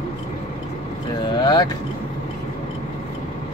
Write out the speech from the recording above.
Так.